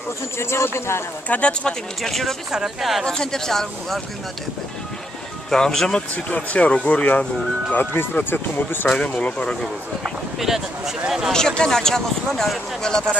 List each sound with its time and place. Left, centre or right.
0.4 s speech: left
1.3 s speech: centre
2.0 s speech: centre
3.1 s speech: centre
5.5 s speech: centre
6.1 s speech: left
8.8 s speech: centre
10.0 s speech: centre
11.3 s speech: centre